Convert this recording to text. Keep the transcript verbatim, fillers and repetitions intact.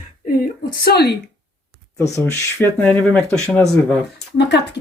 Y, Od soli. To są świetne, ja nie wiem, jak to się nazywa. Makatki.